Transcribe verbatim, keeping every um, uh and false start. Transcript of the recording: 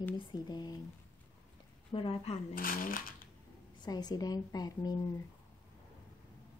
เม็ดสีแดง เมื่อร้อยผ่านแล้ว ใส่สีแดงแปดมิล